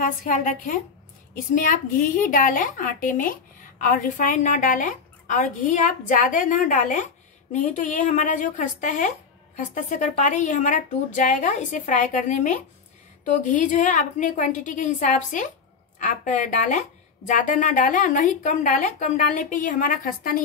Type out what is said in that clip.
खास ख्याल रखें, इसमें आप घी ही डालें आटे में और रिफाइंड ना डालें, और घी आप ज़्यादा ना डालें, नहीं तो ये हमारा जो खस्ता है, खस्ता शक्करपारे, ये हमारा टूट जाएगा इसे फ्राई करने में। तो घी जो है आप अपने क्वांटिटी के हिसाब से आप डालें, ज़्यादा ना डालें और ना ही कम डालें। कम डालने पे ये हमारा खस्ता नहीं।